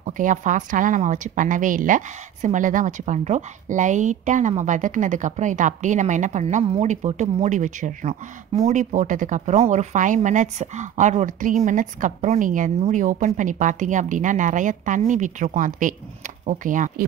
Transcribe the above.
ஓகேயா? ஃபாஸ்ட்டாலாம் நம்ம வச்சு பண்ணவே இல்லை, சிம்மில் தான் வச்சு பண்ணுறோம். லைட்டாக நம்ம வதக்குனதுக்கப்புறம் இதை அப்படியே நம்ம என்ன பண்ணணும்னா மூடி போட்டு மூடி வச்சிடணும். மூடி போட்டதுக்கப்புறம் ஒரு 5 மினிட்ஸ் ஆர் ஒரு 3 மினிட்ஸ்க்கு அப்புறம் நீங்கள் மூடி ஓப்பன் பண்ணி பார்த்தீங்க அப்படின்னா நிறைய தண்ணி விட்டுருக்கும் அதுவே. ஓகேயா?